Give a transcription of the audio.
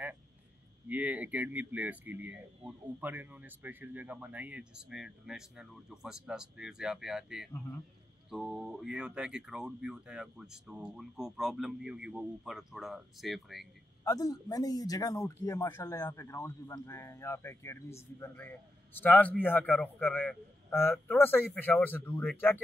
ये academy players के लिए है और ऊपर इन्होंने स्पेशल जगह बनाई है जिसमें इंटरनेशनल और जो first class players यहाँ पे आते हैं, तो ये होता है कि क्राउड भी होता है या कुछ, तो उनको प्रॉब्लम नहीं होगी, वो ऊपर थोड़ा सेफ रहेंगे। आदिल, मैंने ये जगह नोट की है, माशाल्लाह यहाँ पे ग्राउंड भी बन रहे हैं, यहाँ पे अकेडमीज भी बन रहे हैं, स्टार्स भी यहाँ का रुख कर रहे हैं। थोड़ा सा ये पेशावर से दूर है, क्या।